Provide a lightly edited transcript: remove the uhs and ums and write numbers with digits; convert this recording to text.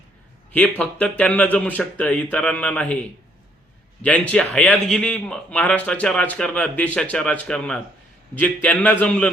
हे फक्त त्यांना जमू शकतं, इतरांना नाही. ज्यांची हयात गेली महाराष्ट्राच्या राजकारणात, देशाच्या राजकारणात, जे त्यांना जमलं.